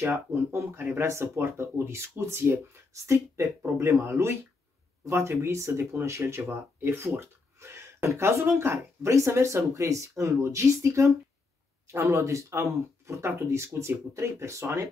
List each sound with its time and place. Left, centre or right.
0.0 s speech: right